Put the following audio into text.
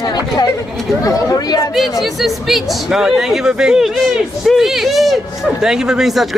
Speech, you said speech. No, thank you for being Speech. Thank you for being such.